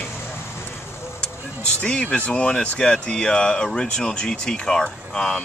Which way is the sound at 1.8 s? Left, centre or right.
Left.